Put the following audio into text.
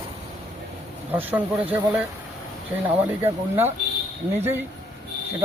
ধর্ষণ করেছে বলে সেই নাবালিকা কন্যা নিজেই সেটা।